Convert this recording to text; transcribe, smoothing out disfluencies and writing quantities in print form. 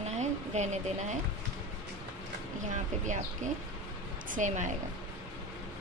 है, रहने देना है। यहाँ पे भी आपके सेम आएगा।